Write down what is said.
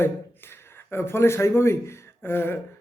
ফলে স্বাভাবিকভাবেই।